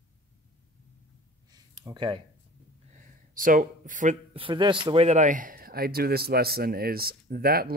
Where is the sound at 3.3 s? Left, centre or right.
Right.